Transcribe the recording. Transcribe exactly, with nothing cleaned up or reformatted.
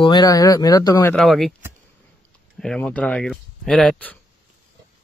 Mira, mira, mira esto que me trajo aquí. Voy a mostrar aquí. Mira esto.